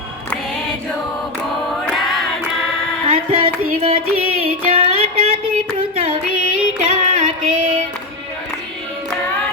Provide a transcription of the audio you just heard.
લેજો ભોળાનાથ. હાથ શિવજી જટાથી પૃથ્વી ઢાકે.